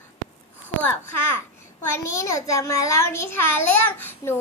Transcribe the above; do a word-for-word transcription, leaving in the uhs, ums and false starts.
ขวบค่ะ วันนี้หนูจะมาเล่านิทานเรื่องหนู